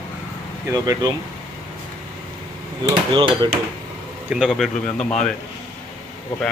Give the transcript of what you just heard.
ఇది ఒక బెడ్రూమ్, ఇది ఒక బెడ్రూమ్, కింద ఒక బెడ్రూమ్. ఇదంతా మాదే. ఒక.